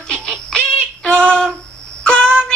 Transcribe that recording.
Come.